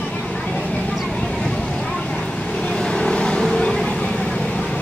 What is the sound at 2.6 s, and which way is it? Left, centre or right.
Vehicle, centre.